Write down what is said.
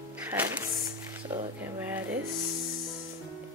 Pants, so I can wear this.